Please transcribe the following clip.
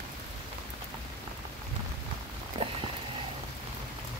(no speech)